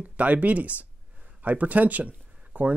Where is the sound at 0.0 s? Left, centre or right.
Right.